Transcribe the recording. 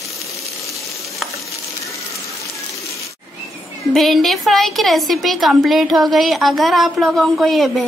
भिंडी फ्राई की recipe complete हो गई। अगर आप लोगों को ये